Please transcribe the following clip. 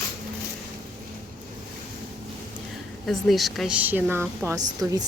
Знижка ще на пасту від